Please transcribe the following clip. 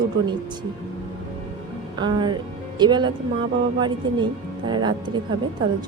দুটো নিচ্ছি। আর এবেলাতে মা বাবা বাড়িতে নেই, তারা রাত্রে খাবে, তাদের।